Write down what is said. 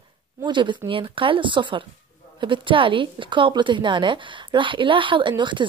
موجب 2 قل 0، فبالتالي الكوبلت هنا راح يلاحظ انه اختزل.